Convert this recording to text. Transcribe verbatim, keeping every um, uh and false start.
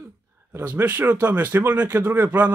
Razmišljali o tome, jeste imali neke druge planove?